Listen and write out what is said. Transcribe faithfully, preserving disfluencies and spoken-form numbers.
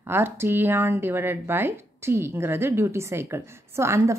Or T on divided by டிங்கிறது duty cycle. So அந்த.